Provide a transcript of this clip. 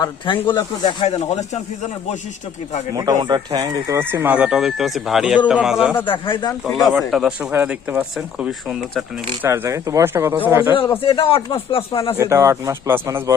আর ঠ্যাংগুলো একটু দেখাই দেন, হলস্টাইন ফ্রিজিয়ানের বৈশিষ্ট্য কি থাকে, ঠিক মোটা মোটা ঠ্যাং দেখতে পাচ্ছি, মাজাটাও দেখতে পাচ্ছি ভারী একটা মাজা। দেখাই দেন, ঠিক আছে। তলাবারটা দর্শক ভাইরা দেখতে পাচ্ছেন খুবই সুন্দর, চারটা নিপুল চার জায়গায়। তো বয়সটা কত আছে ভাই এটা? অরিজিনাল বাচ্চা, এটা 8 মাস প্লাস মাইনাস। এটাও 8 মাস প্লাস মাইনাস।